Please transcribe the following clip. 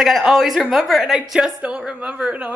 I always remember and I just don't remember, and now